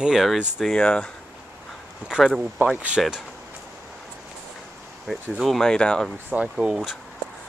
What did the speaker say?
Here is the incredible bike shed, which is all made out of recycled